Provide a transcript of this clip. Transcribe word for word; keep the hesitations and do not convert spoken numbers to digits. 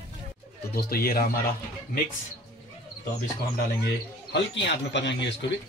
तो दोस्तों ये रहा हमारा मिक्स। तो अब इसको हम डालेंगे, हल्की आंच में पकाएंगे इसको भी।